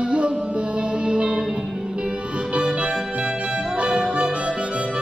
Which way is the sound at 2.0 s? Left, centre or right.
Right.